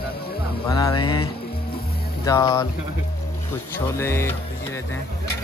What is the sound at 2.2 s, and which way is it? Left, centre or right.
Speech, centre.